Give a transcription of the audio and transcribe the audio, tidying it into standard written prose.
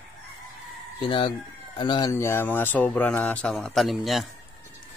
Pinag-anuhan niya mga sobra na sa mga tanim niya.